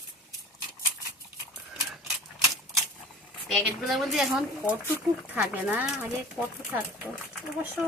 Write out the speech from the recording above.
প্যাকেটগুলোর মধ্যে এখন কতটুক থাকে না, আগে কত থাকতো অবশ্য।